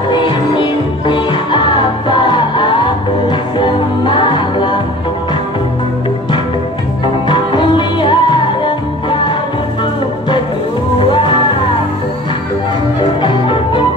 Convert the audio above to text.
Mimpi apa aku semalam melihat engkau duduk berdua.